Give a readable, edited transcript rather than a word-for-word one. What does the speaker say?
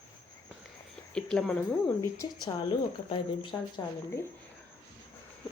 ఇట్లా మనము ఉండిచ్చే చాలు, ఒక 10 నిమిషాలు చాలండి.